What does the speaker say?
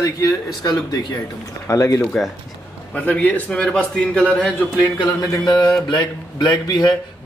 देखिए इसका लुक देखिए आइटम का, अलग ही लुक है। मतलब ये इसमें मेरे पास 3 कलर हैं, जो प्लेन कलर में दिखना है, ब्लैक भी है।